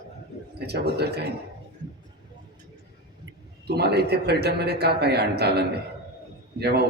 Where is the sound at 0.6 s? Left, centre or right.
Right.